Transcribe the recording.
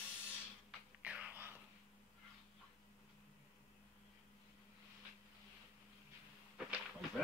Cool.